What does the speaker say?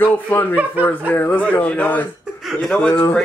GoFundMe for his hair. Let's go, guys. You know what's crazy?